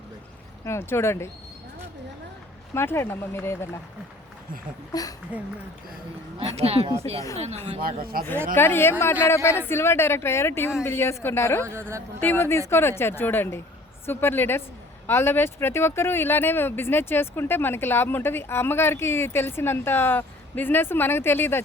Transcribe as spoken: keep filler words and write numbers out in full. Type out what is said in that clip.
ఆ, చూడండి, మాట్లాడండి అమ్మ మీరు ఏదన్నా. కానీ ఏం మాట్లాడకపోయినా సిల్వర్ డైరెక్టర్ అయ్యారు, టీంని బిల్డ్ చేసుకున్నారు, టీముని తీసుకొని వచ్చారు. చూడండి, super leaders, all the best. ప్రతి ఒక్కరూ ఇలానే బిజినెస్ చేసుకుంటే మనకి లాభం ఉంటుంది. అమ్మగారికి తెలిసినంత బిజినెస్ మనకు తెలియదు.